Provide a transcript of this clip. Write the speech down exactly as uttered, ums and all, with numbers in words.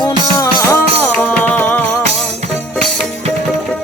না।